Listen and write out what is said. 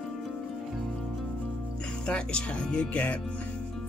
That is how you get